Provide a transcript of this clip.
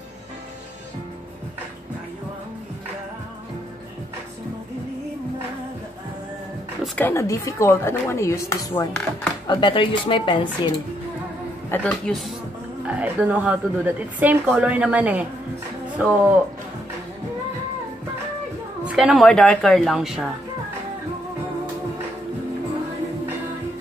It's kind of difficult. I don't want to use this one. I'll better use my pencil. I don't know how to do that. It's same color naman eh. So, it's kind of more darker lang siya.